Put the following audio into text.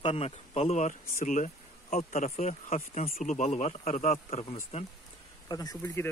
Parmak balı var, sırlı. Alt tarafı hafiften sulu balı var. Arada alt tarafımızdan. Bakın şu bilgi de.